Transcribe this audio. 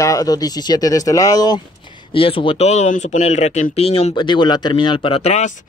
217 de este lado. Y eso fue todo. Vamos a poner el rack and pinion, digo la terminal para atrás.